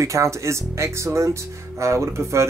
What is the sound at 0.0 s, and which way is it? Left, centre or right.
Speech, right.